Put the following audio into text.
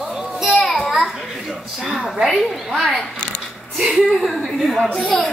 Yeah. Good job. Ready? 1, 2, 1.